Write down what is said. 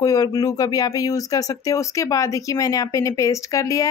कोई और ग्लू का भी यहाँ पे यूज़ कर सकते हो। उसके बाद देखिए मैंने यहाँ पे इन्हें पेस्ट कर लिया है।